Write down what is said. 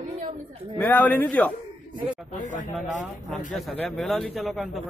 मेळावलीनूच यो. प्रश्न ना, आमच्या सगळ्या मेळावलीच्या लोकांचो.